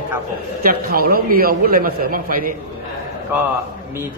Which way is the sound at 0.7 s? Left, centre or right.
Right.